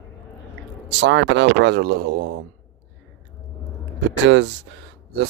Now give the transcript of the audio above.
Sorry, but I would rather live alone. Because the